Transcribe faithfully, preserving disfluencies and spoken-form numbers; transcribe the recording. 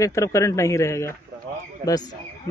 एक तरफ करंट नहीं रहेगा। बस।